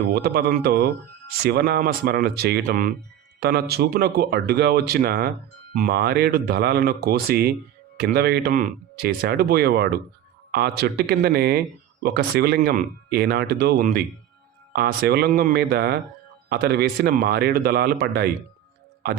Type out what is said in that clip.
ఊతపదంతో శివనామ స్మరణ చేయటం, తన చూపునకు అడ్డుగా వచ్చిన మారేడు దళాలను కోసి కింద వేయటం చేశాడు బోయవాడు. ఆ చెట్టు కిందనే ఒక శివలింగం ఏనాటిదో ఉంది. ఆ శివలింగం మీద అతడు వేసిన మారేడు దళాలు పడ్డాయి. అది.